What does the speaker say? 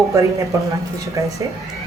કરીને પણ નાખી શકાય છે.